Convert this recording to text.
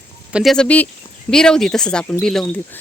पण त्याचं बी बी राहू दे तसंच, आपण बी लावून देऊ.